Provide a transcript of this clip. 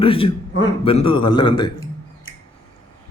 വെന്തത് നല്ല വെന്തേ.